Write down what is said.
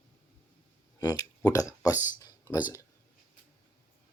उठ आता, बस बस झालं.